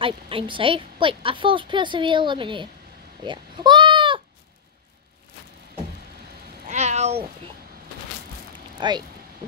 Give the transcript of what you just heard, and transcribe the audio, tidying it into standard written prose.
I'm safe. Wait, I thought I was supposed to be eliminated. Yeah. Oh! Ow. Alright.